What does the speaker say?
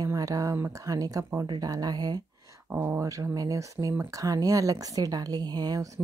हमारा मखाने का पाउडर डाला है और मैंने उसमें मखाने अलग से डाले हैं। उसमें।